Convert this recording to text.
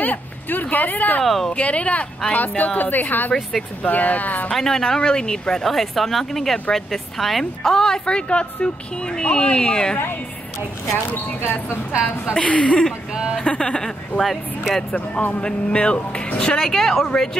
Dude, get it at Costco because they have for $6. Yeah. I know, and I don't really need bread. Okay, so I'm not gonna get bread this time. Oh, I forgot zucchini. Oh, I want rice. I can't with you guys sometimes. I'm like, oh my god. Let's get some almond milk. Should I get original?